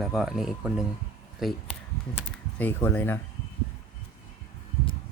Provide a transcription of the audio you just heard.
แล้วก็นี่อีกคนหนึ่ง สี่คนเลยนะ